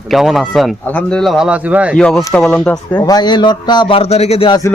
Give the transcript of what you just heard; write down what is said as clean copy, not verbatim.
কেমন আছেন? আলহামদুলিল্লাহ ভালো আছি ভাই। কি অবস্থা বলেন তো আজকে? ও ভাই, এই লটটা 12 তারিখে দেওয়া ছিল।